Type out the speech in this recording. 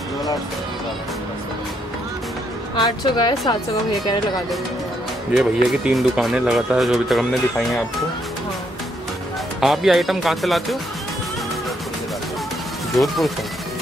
800 का है, 700 का भैया कह रहे लगा देंगे। ये भैया की 3 दुकानें लगातार जो अभी तक हमने दिखाई हैं आपको। हाँ। आप ये आइटम कहाँ से लाते हो? जोधपुर से।